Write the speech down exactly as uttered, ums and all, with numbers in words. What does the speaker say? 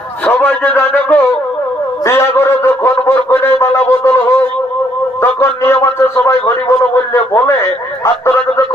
সবাই যে জানে গো, বিয়া করে যখন বর কন্যায় মালা বদল হয় তখন নিয়ম আছে সবাই ঘড়ি বলো বললে বলে, আর তোরা।